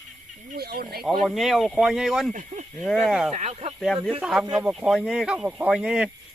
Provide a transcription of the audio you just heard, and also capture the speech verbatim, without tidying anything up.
อุ้ยเอาไหน เอาว่างี้เอาคอยงี้ก่อนเออ สาวครับ แต้มที่สามครับว่าคอยงี้ครับว่าคอยงี้